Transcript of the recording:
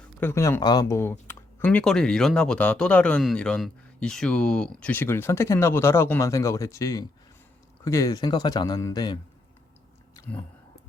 그래서 그냥 아, 뭐 흥미거리를 잃었나 보다, 또 다른 이런 이슈 주식을 선택했나 보다라고만 생각을 했지 크게 생각하지 않았는데.